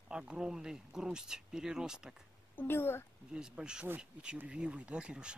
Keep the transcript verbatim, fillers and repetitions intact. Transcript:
Огромный груздь, переросток. Да. Весь большой и червивый, да, Кирюша?